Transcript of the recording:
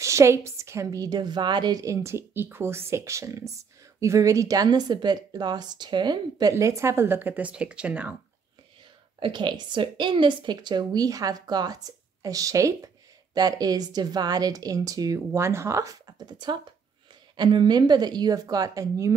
Shapes can be divided into equal sections. We've already done this a bit last term, but let's have a look at this picture now. Okay, so in this picture, we have got a shape that is divided into one half up at the top. And remember that you have got a